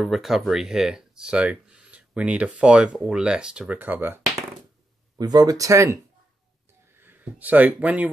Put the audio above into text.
Recovery here. So we need a 5 or less to recover. We've rolled a 10. So when you